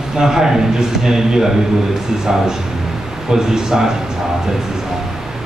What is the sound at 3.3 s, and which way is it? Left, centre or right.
Speech, centre.